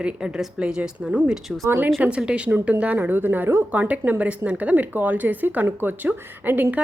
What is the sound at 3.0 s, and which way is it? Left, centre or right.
A woman's voice, right.